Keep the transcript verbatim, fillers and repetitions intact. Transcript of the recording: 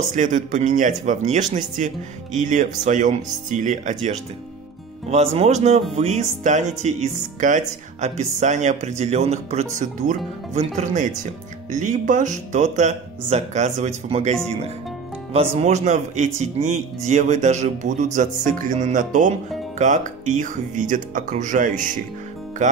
Следует поменять во внешности или в своем стиле одежды. Возможно, вы станете искать описание определенных процедур в интернете, либо что-то заказывать в магазинах. Возможно, в эти дни девы даже будут зациклены на том, как их видят окружающие,